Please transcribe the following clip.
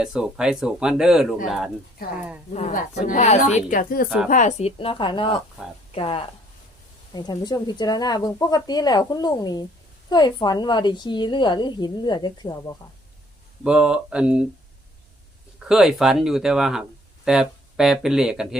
โศกไผโศกมันเด้อลูกหลาน ค่ะ บุญวาสนา สุภาษิตก็คือสุภาษิตเนาะค่ะเนาะ ครับ ก็ให้ท่านผู้ชมพิจารณาเบิ่งปกติแล้วคุณลุงนี่เคยฝันว่าได้ขี่เรือหรือเห็นเรือจักเทื่อบ่คะ บ่อันเคยฝันอยู่แต่ว่าหักแต่แปลเป็นเลขกันเห็น